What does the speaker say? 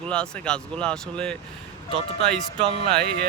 আছে, গাছগুলো আসলে ততটা স্ট্রং নাই।